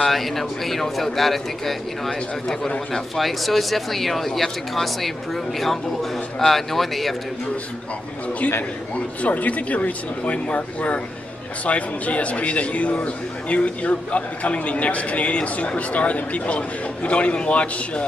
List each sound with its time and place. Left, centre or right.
0.0 s speech: centre
8.9 s a man's voice: left